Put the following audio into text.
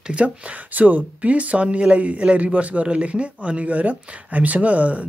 ठिक छ। सो पी सन यसलाई रिभर्स गरेर लेख्ने, अनि गएर हामीसँग।